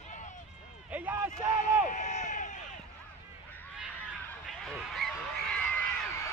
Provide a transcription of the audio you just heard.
Hey, y'all shallow.